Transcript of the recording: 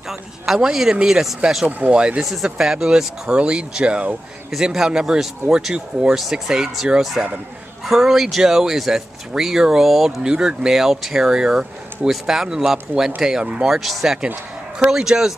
Doggy. I want you to meet a special boy. This is a fabulous Curly Joe. His impound number is 424-6807. Curly Joe is a 3-year-old neutered male terrier who was found in La Puente on March 2nd. Curly Joe's